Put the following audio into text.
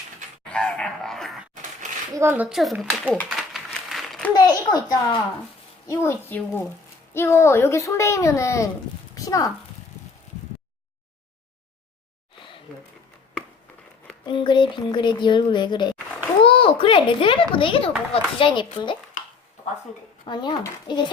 이건 너치여서 못 뜯고. 근데 이거 있잖아. 이거 있지, 이거. 이거 여기 손 베이면은 피나. 응 그래 빙그레 네 얼굴 왜 그래. 오 그래, 레드벨벳보다 이게 더 뭔가 디자인이 예쁜데? 똑같은데. 아니야. 이게.